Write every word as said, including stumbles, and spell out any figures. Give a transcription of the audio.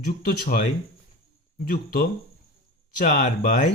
যুক্ত ছয় যুক্ত চার বাই।